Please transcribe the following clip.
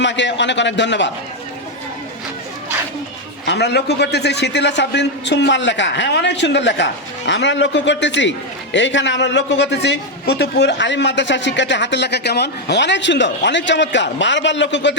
তোমাকে অনেক অনেক ধন্যবাদ। আমরা লক্ষ্য করতেছি শীতলা সাবরিন সুম্মার লেখা, হ্যাঁ অনেক সুন্দর লেখা। আমরা লক্ষ্য করতেছি এইখানে আমরা লক্ষ্য করতেছি কুতুবপুর আলিম মাদ্রাসার শিক্ষার্থী হাতের লেখা কেমন, অনেক সুন্দর, অনেক চমৎকার। বারবার লক্ষ্য করতে।